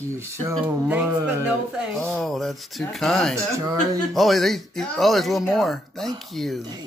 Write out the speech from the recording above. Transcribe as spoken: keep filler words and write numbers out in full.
You so much. Thanks, but no thanks. Oh, that's too That's kind. awesome. Charlie. Oh, they, oh, there's a little more. Thank you.